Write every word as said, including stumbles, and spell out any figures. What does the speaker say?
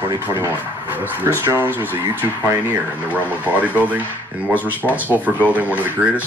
twenty twenty-one. Chris Jones was a YouTube pioneer in the realm of bodybuilding and was responsible for building one of the greatest